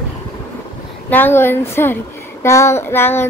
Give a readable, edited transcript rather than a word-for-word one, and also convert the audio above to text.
நாங்கள் வந்து சாரி நாங்கள்.